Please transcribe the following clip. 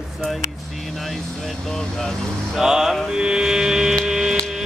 Otca i Sina i Svetoga Duha. Amin.